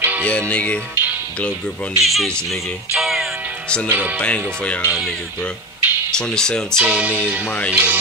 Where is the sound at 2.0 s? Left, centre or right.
Centre.